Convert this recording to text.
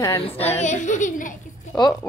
Handstand. Okay, next. Oh.